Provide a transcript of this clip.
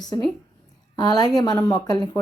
అలాగే మనం మొక్కల్ని కూడా.